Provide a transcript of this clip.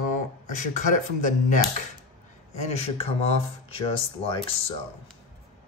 I should cut it from the neck, and it should come off just like so.